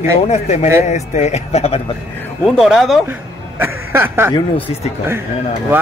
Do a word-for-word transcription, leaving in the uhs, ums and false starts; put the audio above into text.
Digo, un este, este, un dorado y un leucístico.